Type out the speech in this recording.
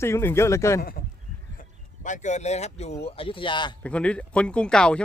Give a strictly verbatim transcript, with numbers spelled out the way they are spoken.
คุณอึ่งเยอะเหลือเกิน บ้านเกิดเลยครับอยู่อยุธยา เป็นคนที่คนกรุงเก่าใช่ไหม